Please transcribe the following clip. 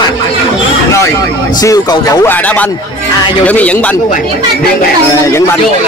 Rồi siêu cầu thủ đá banh, giống như dẫn banh, dẫn banh.